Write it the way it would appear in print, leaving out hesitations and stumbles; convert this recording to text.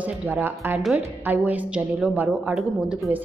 ద్వారా Android, iOS జర్నీలో మరో అడుగు ముందుకు వేసిన.